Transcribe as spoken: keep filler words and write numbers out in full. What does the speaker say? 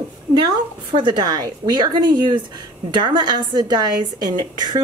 Now for the dye. We are gonna use Dharma Acid Dyes in True